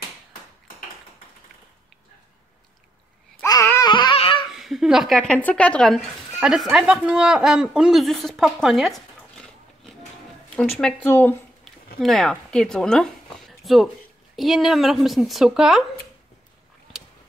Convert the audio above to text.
Noch gar kein Zucker dran. Aber das ist einfach nur ungesüßtes Popcorn jetzt. Und schmeckt so, naja, geht so, ne? So, hier haben wir noch ein bisschen Zucker.